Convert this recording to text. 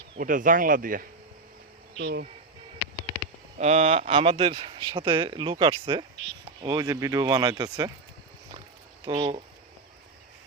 ওটা জাংলা দিয়া। তো আমাদের সাথে লোক আসছে, ওই যে ভিডিও বানাইতেছে। তো।